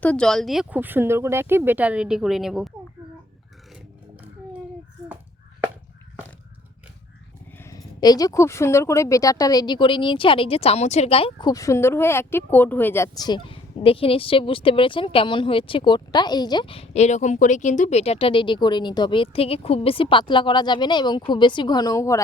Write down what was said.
জল দিয়ে খুব সুন্দর করে একটি বেটার রেডি করে নেব। এই যে খুব সুন্দর করে বেটারটা রেডি করে নিয়েছি। আর এই যে চামচের গায়ে খুব সুন্দর হয়ে একটি কোট হয়ে যাচ্ছে, দেখে নিশ্চয়ই বুঝতে পেরেছেন কেমন হয়েছে কোটটা। এই যে এরকম করে কিন্তু বেটারটা রেডি করে নিতে হবে। এর থেকে খুব বেশি পাতলা করা যাবে না এবং খুব বেশি ঘনও করা।